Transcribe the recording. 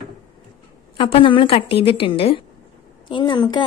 അപ്പം നമ്മൾ കട്ട് ചെയ്തിട്ടുണ്ട്. ഇനി നമുക്ക്